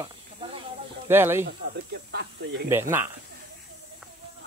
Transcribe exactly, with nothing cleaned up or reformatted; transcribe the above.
Déjala ahí. Ve, nada.